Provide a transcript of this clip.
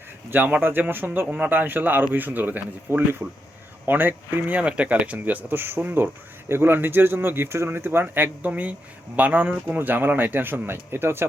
জামাটা যেমন সুন্দর, ওড়নাটা ইনশাল্লাহ আরও বেশি সুন্দর হবে। দেখেন যে ফুললি ফুল, অনেক প্রিমিয়াম একটা কালেকশন দিয়ে এত সুন্দর। এগুলো নিজের জন্য, গিফটের জন্য নিতে পারেন, একদমই বানানোর কোনো ঝামেলা নাই, টেনশন নাই। এটা হচ্ছে।